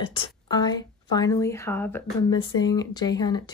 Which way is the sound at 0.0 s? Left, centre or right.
Centre.